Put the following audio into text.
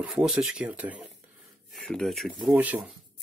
Фосочки вот так. Сюда чуть бросил.